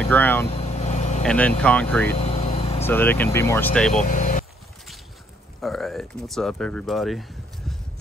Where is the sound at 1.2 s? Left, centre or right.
Centre.